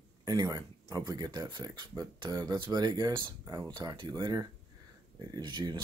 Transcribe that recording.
Anyway, hopefully get that fixed. But that's about it, guys. I will talk to you later. It is June.